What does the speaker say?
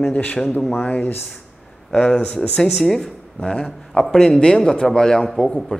Me deixando mais sensível, né? Aprendendo a trabalhar um pouco, porque